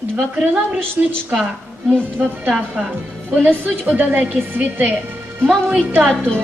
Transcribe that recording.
Два крила в рушничка, мов два птаха, понесуть у далекі світи маму й тату.